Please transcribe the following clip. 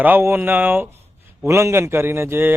ઠરાવોના ઉલ્લંઘન કરીને જે